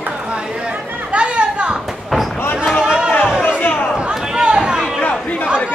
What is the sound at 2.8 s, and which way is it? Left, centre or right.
Chatter, centre.